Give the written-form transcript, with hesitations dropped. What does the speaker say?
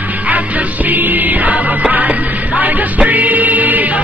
At the scene of a crime, like a streak.